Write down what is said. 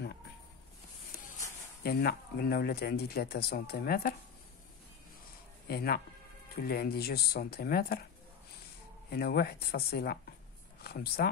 لأن قلنا ولات عندي 3 سنتيمتر، هنا تولي عندي 2 سنتيمتر، هنا 1.5.